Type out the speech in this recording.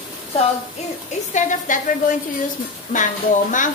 So, instead of that, we're going to use mango. Mango.